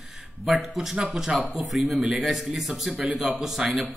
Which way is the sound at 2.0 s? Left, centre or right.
Centre.